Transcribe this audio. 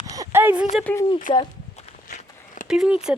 Ej, widzę piwnicę. Piwnicę.